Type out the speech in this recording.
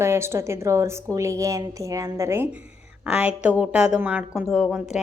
ಎಷ್ಟೊತ್ತಿದ್ರು ಅವ್ರ ಸ್ಕೂಲಿಗೆ ಅಂತ ಹೇಳಿ ಅಂದ್ರಿ. ಆಯ್ತು, ಊಟ ಅದು ಮಾಡ್ಕೊಂಡು ಹೋಗುಂತ್ರಿ.